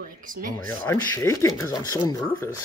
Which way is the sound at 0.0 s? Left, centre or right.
Right.